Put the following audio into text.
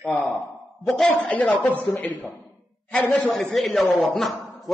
Boqolka iyagaa qof iskama celi karo. Maxaa meesha wax la iskaga celiyaa waa wadnaha.